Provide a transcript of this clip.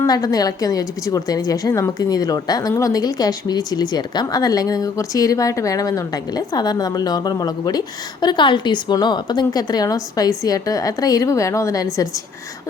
നന്നായിട്ടൊന്ന് ഇളക്കി ഒന്ന് യോജിപ്പിച്ച് കൊടുത്തതിന് ശേഷം നമുക്കിനി ഇതിലോട്ട് നിങ്ങളൊന്നുകിൽ കാശ്മീരി ചില്ലി ചേർക്കാം, അതല്ലെങ്കിൽ നിങ്ങൾക്ക് കുറച്ച് എരിവായിട്ട് വേണമെന്നുണ്ടെങ്കിൽ സാധാരണ നമ്മൾ നോർമൽ മുളക് പൊടി ഒരു 1/4 ടീസ്പൂണോ, അപ്പോൾ നിങ്ങൾക്ക് എത്രയാണോ സ്പൈസി ആയിട്ട് എത്ര എരിവ് വേണോ അതിനനുസരിച്ച്.